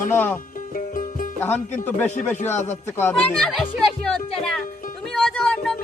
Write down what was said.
শোনো, এখন কিন্তু বেশি বেশি হয়ে যাচ্ছে কয়া দিলি। না, বেশি বেশি হচ্ছে না, তুমি ও যে অন্য।